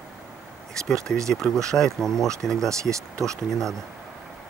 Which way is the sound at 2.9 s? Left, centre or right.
Right.